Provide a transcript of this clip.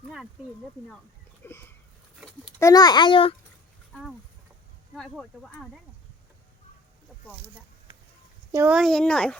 งานปีนเด้อพี่น้อง ตัวน้อยอายุ อ้าว น้อยโพดก็บ่อ้าวได้แหละ ก็ปอกบ่ได้ อยู่เห็นหน่อย